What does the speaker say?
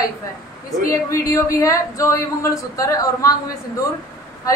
Wife है। इसकी एक वीडियो भी है जो ये मंगलसूत्र और मांग में सिंदूर।